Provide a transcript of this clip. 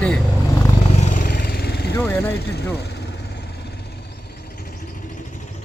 ಇದು ಹೆಣ ಇಟ್ಟಿದ್ದು.